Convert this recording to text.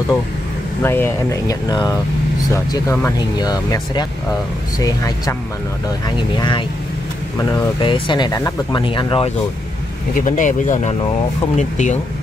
Tô. Hôm nay em lại nhận sửa chiếc màn hình Mercedes C200 mà nó đời 2012. Mà cái xe này đã lắp được màn hình Android rồi. Nhưng cái vấn đề bây giờ là nó không lên tiếng.